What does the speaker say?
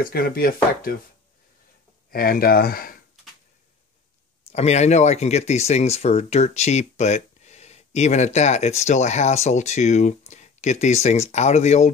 It's going to be effective. And I mean, I know I can get these things for dirt cheap, but even at that, it's still a hassle to get these things out of the old